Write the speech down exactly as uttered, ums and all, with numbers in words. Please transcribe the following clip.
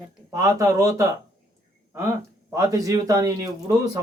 పాత రోత, ఆ, పాత జీవితాన్ని నీవు ఇప్పుడు.